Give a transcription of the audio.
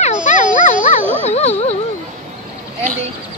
Andy.